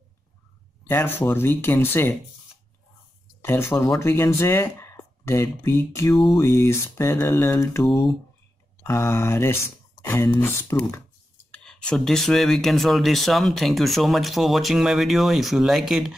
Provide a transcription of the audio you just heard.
Therefore we can say, therefore what we can say, that PQ is parallel to RS, hence proved. So this way we can solve this sum. Thank you so much for watching my video. If you like it,